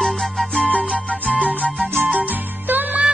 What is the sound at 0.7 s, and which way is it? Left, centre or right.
Music, left.